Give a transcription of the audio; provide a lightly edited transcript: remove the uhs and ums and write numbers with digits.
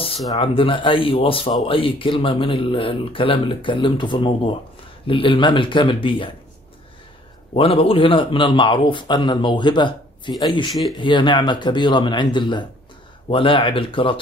عندنا أي وصفة أو أي كلمة من الكلام اللي اتكلمته في الموضوع للإلمام الكامل بيه يعني. وأنا بقول هنا من المعروف أن الموهبة في أي شيء هي نعمة كبيرة من عند الله، ولاعب الكاراتيه.